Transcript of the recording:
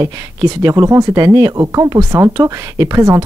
Qui se dérouleront cette année au Campo Santo et présenteront.